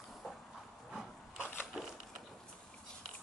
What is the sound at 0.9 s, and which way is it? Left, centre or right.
Wood, centre.